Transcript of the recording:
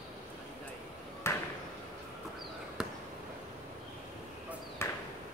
Panday.